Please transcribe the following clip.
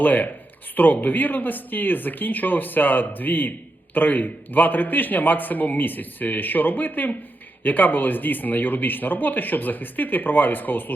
Але строк довіреності закінчувався 2-3 тижні, максимум місяць. Що робити? Яка була здійснена юридична робота, щоб захистити права військовослужбовців?